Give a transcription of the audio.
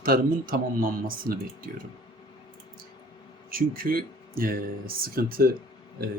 Aktarımın tamamlanmasını bekliyorum. Çünkü sıkıntı.